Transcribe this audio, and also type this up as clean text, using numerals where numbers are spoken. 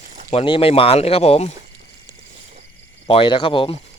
วันนี้ไม่หมานเลยครับผม ปล่อยแล้วครับผม